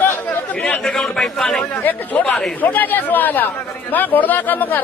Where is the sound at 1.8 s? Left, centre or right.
Left.